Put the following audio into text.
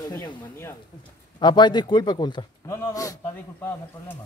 Ah, pues disculpe, culta. No, no, no, está disculpado, no hay problema.